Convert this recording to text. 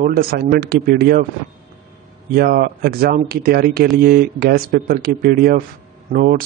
Old assignment की PDF या exam की तैयारी के लिए गैस पेपर की PDF, notes.